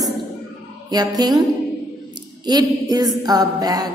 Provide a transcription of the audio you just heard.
या thing. It is a bag.